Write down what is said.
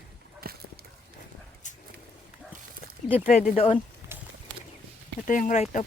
Di pwede doon. Ito yung right of